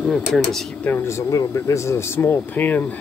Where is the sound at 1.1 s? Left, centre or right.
Left.